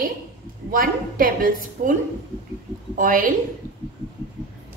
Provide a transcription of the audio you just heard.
1 tablespoon oil.